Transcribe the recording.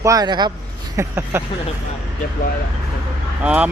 ป้ายนะครับ เรียบร้อยแล้ว